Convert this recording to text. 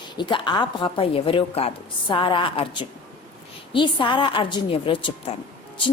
ఇక ఆ పాప ఎవరో కాదు, సారా అర్జున్. ఈ సారా అర్జున్ ఎవరో చెప్తాను.